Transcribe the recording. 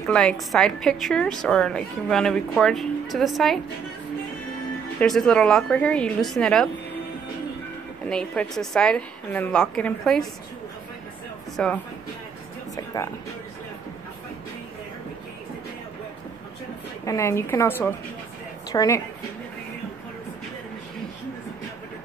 Like side pictures, or like you want to record to the side. There's this little lock right here. You loosen it up and then you put it to the side and then lock it in place. So it's like that. And then you can also turn it.